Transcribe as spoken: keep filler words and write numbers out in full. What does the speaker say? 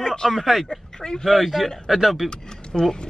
I'm hey. Cream uh, yeah, uh, no, but.